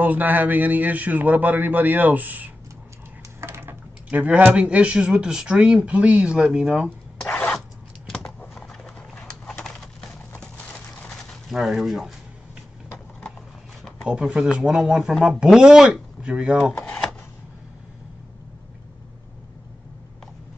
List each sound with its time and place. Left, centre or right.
0.0 s a man's voice: right
3.3 s typing: right
4.1 s speech: centre
7.2 s zipper: centre
8.4 s clip-clop: centre
11.1 s a sound: centre
11.5 s speech: centre
14.0 s speech: centre